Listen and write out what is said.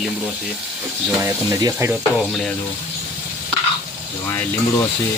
લીમડો છે. જો અહીંયા તમને દેખાડ્યો તો હમણાં, જો અહીંયા લીમડો છે.